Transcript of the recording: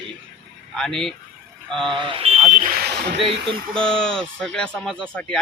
आणि अजून सध्या इथून पुढं सगळ्या समाजासाठी.